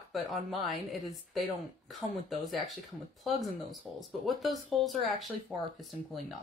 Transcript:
But on mine, they don't come with those. They actually come with plugs in those holes. But what those holes are actually for are piston cooling nozzles.